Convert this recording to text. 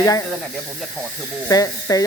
ยัง เกินอ่ะเดี๋ยวผมจะถอดเทอร์โบ แต่